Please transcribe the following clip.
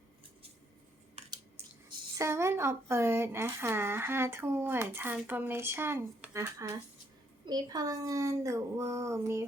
Seven of Earth นะคะห้าถ้วย Transformation นะคะ มีพลังงาน The World มี